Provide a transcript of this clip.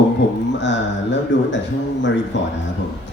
ผมเริ่มดูตั้งแต่ช่วง Marineford นะครับผม